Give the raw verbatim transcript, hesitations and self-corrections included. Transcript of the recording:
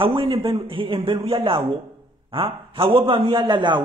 Hawene embendu ya lawo, ha? Hawo banu ya lalawo.